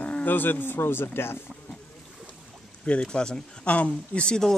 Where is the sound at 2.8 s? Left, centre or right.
Left.